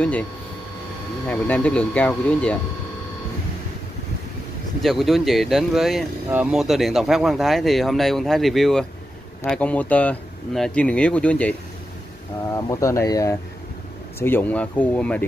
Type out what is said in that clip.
Anh chị. Hàng Việt Nam chất lượng cao của chú anh chị ạ. Xin chào cô chú anh chị đến với motor điện Toàn Phát Quang Thái. Thì hôm nay Quang Thái review hai con motor chuyên điện yếu của chú anh chị. Motor này sử dụng khu mà điện.